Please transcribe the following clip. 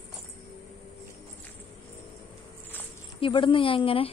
ഇവിടുന്ന് ഞാൻ ഇങ്ങനെ